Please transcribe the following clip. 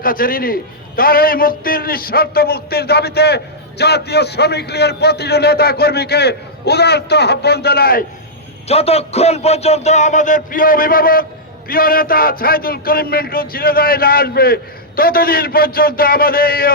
কাছে ঋণী। তার এই মুক্তির, নিঃশর্ত মুক্তির দাবিতে জাতীয় শ্রমিক লীগের প্রতিটি নেতা কর্মীকে উদারত আহ্বান জানায়, যতক্ষণ পর্যন্ত আমাদের প্রিয় অভিভাবক, প্রিয় নেতা সাইদুল করিম মিন্টু ঝিনাইদহে না আসবে, ততদিন পর্যন্ত আমাদের এই